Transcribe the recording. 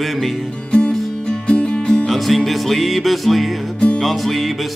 Mir. Dann sing das Liebeslied, ganz Liebes.